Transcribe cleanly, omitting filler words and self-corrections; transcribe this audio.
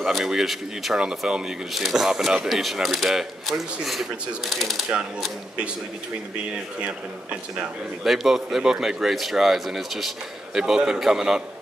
I mean, you turn on the film and you can just see him popping up each and every day. What have you seen the differences between John and Wilton, basically between the beginning of camp and to now? I mean, They both made great strides, and it's just they've both been coming on.